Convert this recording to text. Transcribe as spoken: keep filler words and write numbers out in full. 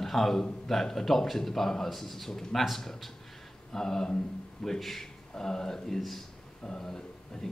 How that adopted the Bauhaus as a sort of mascot, um, which uh, is, uh, I think,